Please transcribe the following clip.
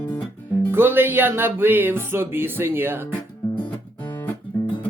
Коли я набив собі синяк.